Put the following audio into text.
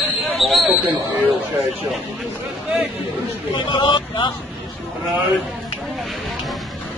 Ook geen geel, scheidsrechter. Eruit.